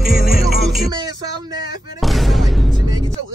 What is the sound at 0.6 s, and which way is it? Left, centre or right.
Music, centre.